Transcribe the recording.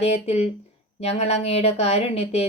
ത്തിൽ ഞങ്ങൾ അങ്ങയുടെ കാരുണ്യത്തെ.